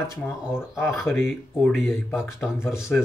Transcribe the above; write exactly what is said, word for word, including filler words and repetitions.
पांचवा और आखिरी O D I Pakistan versus.